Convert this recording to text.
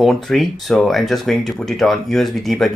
Phone 3. So I'm just going to put it on USB debugging.